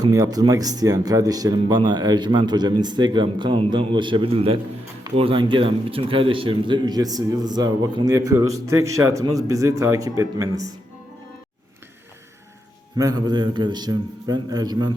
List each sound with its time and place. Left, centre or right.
0.0 s speech: centre
13.0 s speech: centre